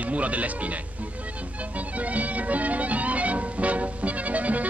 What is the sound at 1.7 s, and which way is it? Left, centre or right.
Music, right.